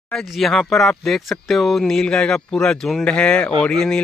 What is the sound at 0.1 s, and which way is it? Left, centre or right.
Speech, centre.